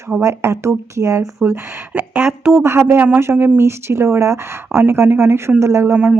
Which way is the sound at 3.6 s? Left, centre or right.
Right.